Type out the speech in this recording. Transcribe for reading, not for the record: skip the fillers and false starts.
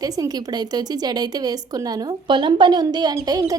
ఇంక ఇప్పుడైతే వచ్చి జడైతే వేసుకున్నాను. పొలం పని ఉంది అంటే ఇంకా